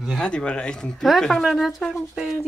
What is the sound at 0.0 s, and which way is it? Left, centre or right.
Speech, centre.